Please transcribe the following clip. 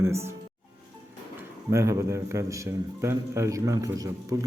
Merhaba değerli kardeşlerim. Ben Ercüment Hoca. Bugün